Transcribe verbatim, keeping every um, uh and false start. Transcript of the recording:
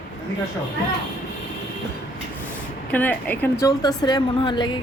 এদিকে আসো। এখানে এখানে জ্বলতেছে রে, মনে হয় লেগে।